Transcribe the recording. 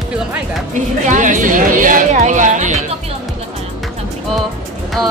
Film I kan? Iya. Ke film juga sayang. Cantik. Oh.